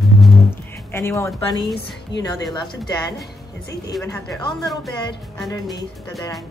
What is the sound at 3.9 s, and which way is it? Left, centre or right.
Music, centre.